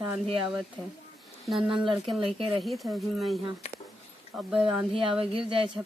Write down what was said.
आंधी आवत है, नन नन लड़के लइके रही थे वही में यहाँ। अब आंधी आवे गिर जाए।